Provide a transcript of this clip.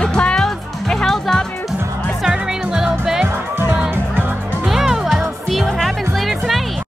The clouds, it held up. It started to rain a little bit, but yeah, I'll see what happens later tonight.